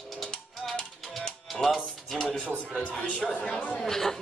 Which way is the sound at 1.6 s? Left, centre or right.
Centre.